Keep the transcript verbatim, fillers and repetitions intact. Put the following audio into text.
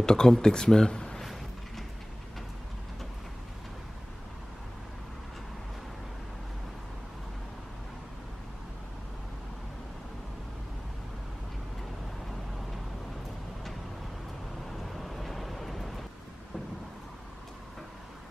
Da kommt nichts mehr.